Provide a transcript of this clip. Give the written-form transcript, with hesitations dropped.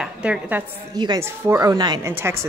There, that's you guys, 409 in Texas.